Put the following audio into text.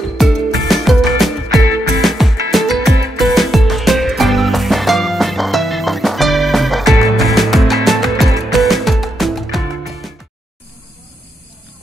(no speech)